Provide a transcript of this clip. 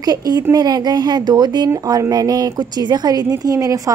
क्योंकि ईद में रह गए हैं 2 दिन और मैंने कुछ चीज़ें ख़रीदनी थी। मेरे।